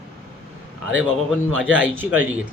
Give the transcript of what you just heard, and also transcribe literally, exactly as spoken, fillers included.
अरे बाबा, पण मी माझ्या आईची काळजी घेतली.